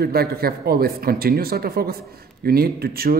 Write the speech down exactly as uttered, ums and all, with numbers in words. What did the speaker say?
You'd like to have always continuous autofocus, you need to choose.